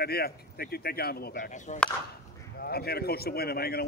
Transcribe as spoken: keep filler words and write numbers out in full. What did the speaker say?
Here, take, take your envelope back. That's right. I'm here to coach to win, and I ain't gonna.